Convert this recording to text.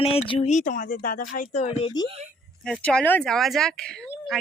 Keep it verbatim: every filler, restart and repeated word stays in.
মানে জুহি, তোমাদের দাদা ভাই তো রেডি, চলো যাওয়া যাক।